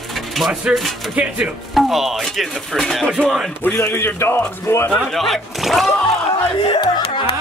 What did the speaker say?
Mustard or ketchup? Oh, get the frick out. Which one? What do you like with your dogs, boy? Huh? No, I... Oh, yeah!